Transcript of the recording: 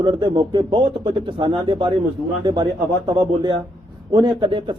دے موقعے بہت کجھ کساناں دے بارے، مزدوراں دے بارے اوا توا بولیا۔ اوہنے کدے۔